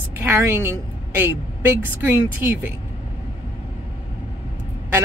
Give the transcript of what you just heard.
Carrying a big screen TV. And